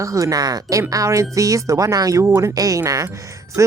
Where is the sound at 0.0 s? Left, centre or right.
Right.